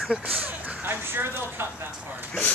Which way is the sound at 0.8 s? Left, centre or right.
Right.